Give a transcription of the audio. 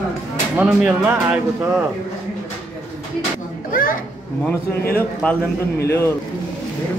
मनोमियलमा आएको छ। मनुष्य पनि मिल्यो, पाल्देन पनि मिल्यो।